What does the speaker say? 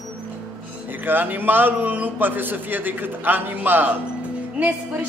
E că animalul nu poate să fie decât animal. Nesfârșit.